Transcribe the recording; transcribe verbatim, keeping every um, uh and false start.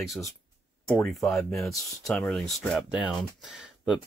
Takes us forty-five minutes, time everything's strapped down. But